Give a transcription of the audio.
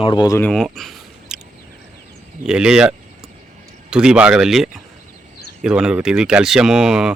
ನೋಡ್ಬೋದು ನೀವು, ಎಲೆಯ ತುದಿ ಭಾಗದಲ್ಲಿ ಇದು ಒಣಗೋಗುತ್ತೆ. ಇದು ಕ್ಯಾಲ್ಸಿಯಮು.